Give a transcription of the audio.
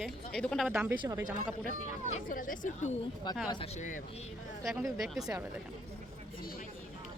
এই দোকানটা আবার দাম বেশি হবে জামা কাপড়ের। হ্যাঁ, তো এখন কিন্তু দেখতেছি আরো দেখেন।